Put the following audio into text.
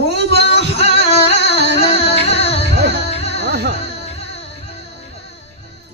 سبحانك.